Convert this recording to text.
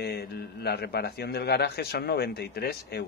La reparación del garaje son 93 euros.